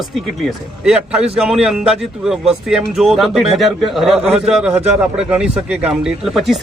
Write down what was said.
વસ્તી કેટલી હશે? એ 28 ગામોની અંદાજિત વસ્તી એમ જુઓ તો તમે ગામ દીઠ 1000 રૂપિયા, 1000 ગણી 1000 આપણે ગણી શકીએ ગામ દીઠ. એટલે 25.